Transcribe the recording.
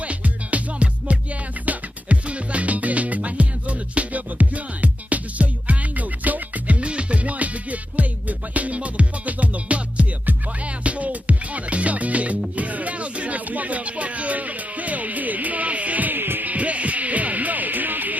So I'ma smoke your ass up as soon as I can get my hands on the trigger of a gun to show you I ain't no joke, and we ain't the ones to get played with by any motherfuckers on the rough tip or assholes on a tough tip. Seattle's in this motherfucker. Hell yeah, you know what I'm saying? Bet, hell no, you know what I'm saying?